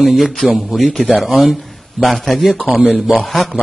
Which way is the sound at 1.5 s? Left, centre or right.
Centre.